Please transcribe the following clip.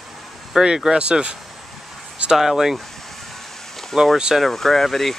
Very aggressive styling, lower center of gravity.